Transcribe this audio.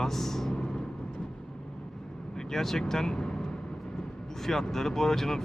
Gaz. Gerçekten bu fiyatları, bu aracının